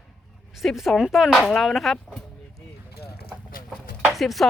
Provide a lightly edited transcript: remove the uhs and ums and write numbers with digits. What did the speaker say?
12 ต้นของเรานะครับ 12